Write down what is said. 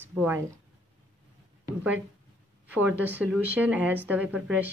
Boil. But for the solution, as the vapor pressure